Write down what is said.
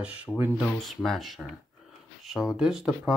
Window Smasher. So this is the